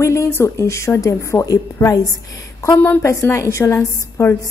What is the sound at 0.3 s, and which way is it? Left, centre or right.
A woman's voice, left.